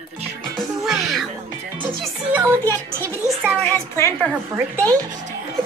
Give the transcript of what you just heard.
Wow! Did you see all of the activities Sour has planned for her birthday?